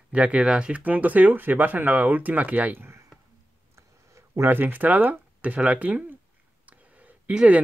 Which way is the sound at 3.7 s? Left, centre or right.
Right.